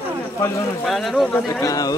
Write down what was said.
कहाँ हो?